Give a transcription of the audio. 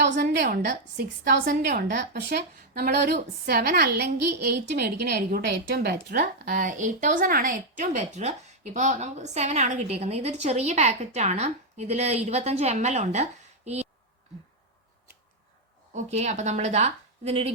1000-ന്റെ ഉണ്ട്, 6000-ന്റെ ഉണ്ട്. പക്ഷെ നമ്മളൊരു 7 അല്ലെങ്കിൽ 8 മേടിക്കണമായിരിക്കും കേട്ടോ ഏറ്റവും ബെറ്റർ. 8000 ആണ് ഏറ്റവും ബെറ്റർ. ഇപ്പോൾ നമുക്ക് 7 ആണ് കിട്ടിയേക്കുന്നത്. ഇതൊരു ചെറിയ പാക്കറ്റാണ്. ഇതിൽ 25 ml ഉണ്ട്. ഓക്കെ, അപ്പോൾ നമ്മളിതാ ഇതിനൊരു